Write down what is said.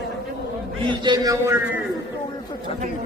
이재명을.